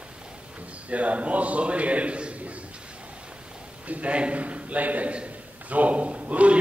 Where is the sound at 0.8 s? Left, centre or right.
Right.